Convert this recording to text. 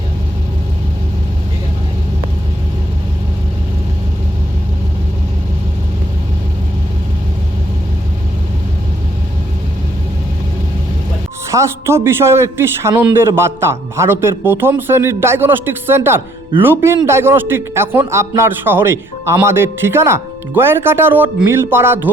স্বাস্থ্য বিষয়ক একটি সানন্দের বার্তা। ভারতের প্রথম শ্রেণীর diagnostic centre Lupin diagnostic এখন আপনার শহরে। আমাদের ঠিকানা গয়েরকাটা রোড, মিলপাড়া।